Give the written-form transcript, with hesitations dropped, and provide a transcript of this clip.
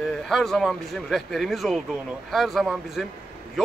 Her zaman bizim rehberimiz olduğunu, her zaman bizim yol